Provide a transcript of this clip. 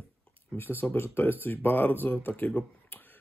Myślę sobie, że to jest coś bardzo takiego.